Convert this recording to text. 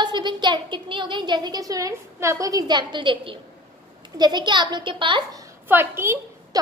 Ribbon कितनी हो गई? जैसे कि स्टूडेंट्स मैं आपको एक एग्जांपल देती हूँ। जैसे कि आप लोग के पास 14।